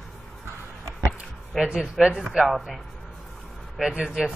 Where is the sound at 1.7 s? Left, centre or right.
Centre.